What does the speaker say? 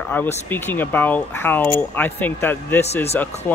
I was speaking about how I think that this is a clone.